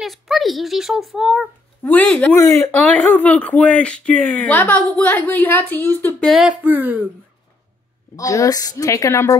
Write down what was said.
It's pretty easy so far. Wait, I have a question. What about when you have to use the bathroom? Just take a number.